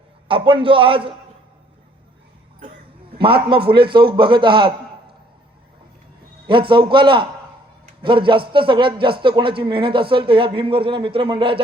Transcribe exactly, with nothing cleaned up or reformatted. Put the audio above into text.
आपण जो आज महात्मा फुले चौक बघत आहात, या चौकाला जर जास्त सगळ्यात जास्त कोणाची मेहनत असेल तर ह्या भीमगर्जना मित्रमंडळाच्या.